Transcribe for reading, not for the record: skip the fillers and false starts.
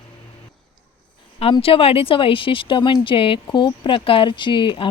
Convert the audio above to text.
आमच्या वाडीचं वैशिष्ट्य म्हणजे खूप प्रकारची.